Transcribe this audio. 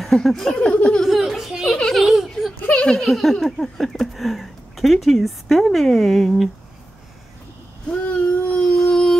Katie's spinning.